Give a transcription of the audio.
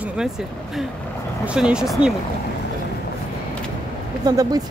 Знаете, может, они еще снимут. Тут надо быть.